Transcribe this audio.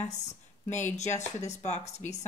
Made just for this box to be